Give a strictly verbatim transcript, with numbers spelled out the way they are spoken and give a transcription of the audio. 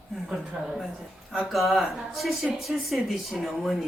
음, 그렇더라고요. 맞아. 아까 칠십칠 세 되신 어머니.